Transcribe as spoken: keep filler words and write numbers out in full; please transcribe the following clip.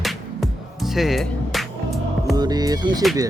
새해. 오늘이 삼십 일.